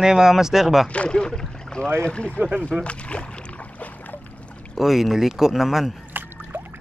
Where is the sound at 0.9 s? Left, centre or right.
Left.